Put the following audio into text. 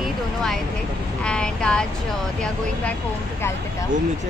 दोनों आए थे एंड आज they are going back home to Calcutta.